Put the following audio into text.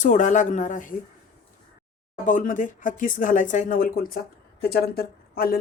सोडा लागणार आहे. बाउलमध्ये हा किस घालायचा आहे नवलकोलचा. त्याच्यानंतर आलं.